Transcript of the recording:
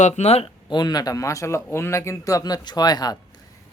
আপনার ওড়নাটা মাশাআল্লাহ, ওড়না কিন্তু আপনার 6 হাত।